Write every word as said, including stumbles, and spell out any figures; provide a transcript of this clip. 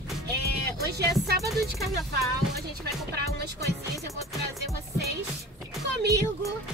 É, hoje é sábado de carnaval, a gente vai comprar umas coisinhas, eu vou trazer vocês comigo.